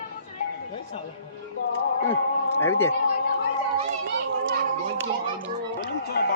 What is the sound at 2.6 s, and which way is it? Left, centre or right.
Speech, centre.